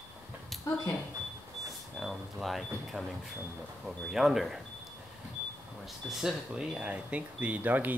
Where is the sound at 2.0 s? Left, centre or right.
Centre.